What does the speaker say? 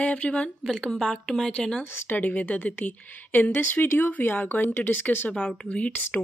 Hi everyone, welcome back to my channel Study with Aditi. In this video we are going to discuss about Wheatstone.